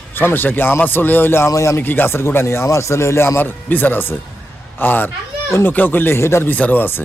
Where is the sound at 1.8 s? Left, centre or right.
Left.